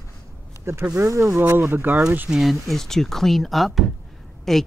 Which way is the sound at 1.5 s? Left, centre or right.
Right.